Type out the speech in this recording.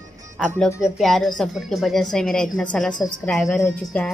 आप लोग के प्यार और सपोर्ट की वजह से मेरा इतना सारा सब्सक्राइबर हो चुका है।